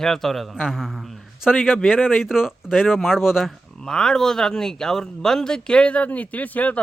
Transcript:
ಹೇಳ್ತಾವ್ರಿ ಅದನ್ನ. ಹಾಂ ಹಾಂ ಹಾಂ ಸರ್, ಈಗ ಬೇರೆ ರೈತರು ಧೈರ್ಯ ಮಾಡ್ಬೋದಾ? ಮಾಡ್ಬೋದು. ಅದನ್ನ ಅವ್ರು ಬಂದು ಕೇಳಿದ್ರೆ ಅದನ್ನ ತಿಳಿಸಿ ಹೇಳ್ತಾವ.